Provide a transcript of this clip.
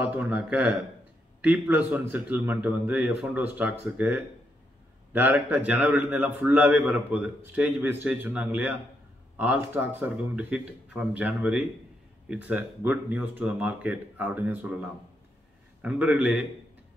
பார்த்தோம்னாக்க T+1 settlement வந்து F&O ஸ்டாக்ஸுக்கு டைரெக்டாக ஜனவரிலேருந்து எல்லாம் ஃபுல்லாகவே வரப்போகுது. Stage by stage சொன்னாங்க இல்லையா, all stocks are going to hit from January. It's a good news to the market அப்படின்னு சொல்லலாம். நண்பர்களே.